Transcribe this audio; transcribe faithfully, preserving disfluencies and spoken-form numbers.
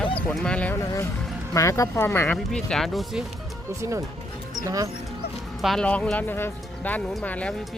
ฝนมาแล้วนะฮะหมาก็พอหมาพี่ๆจ๋าดูสิดูสินนนะฮะ ฟ้าร้องแล้วนะฮะด้านนู้นมาแล้วพี่